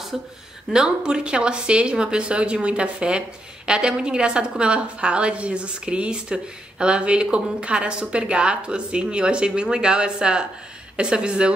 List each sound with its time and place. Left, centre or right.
0.7 s speech: centre